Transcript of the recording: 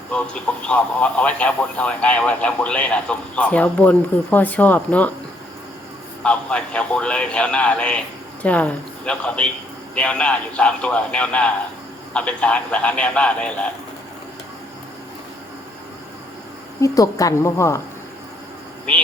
ตัวที่ผมชอบเอาไว้แถวบนเท่าไงเอาไว้แถวบนเลยนะตัวผมชอบ แถวบนคือพ่อชอบเนาะ เอาไว้แถวบนเลยแถวหน้าเลย จ้า แล้วก็มีแนวหน้าอยู่สามตัว แนวหน้าเอาเป็นทหารแนวหน้าเลยแหละ มีตัวกันบ่พ่อ มี